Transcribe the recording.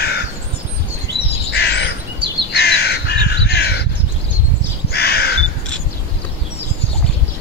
(no speech)